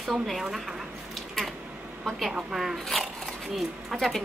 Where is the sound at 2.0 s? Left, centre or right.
Centre.